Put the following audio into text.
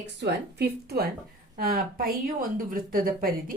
Next one, fifth one, ಪೈಯು ಒಂದು ವೃತ್ತದ ಪರಿಧಿ.